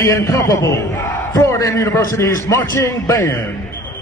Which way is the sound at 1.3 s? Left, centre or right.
Left.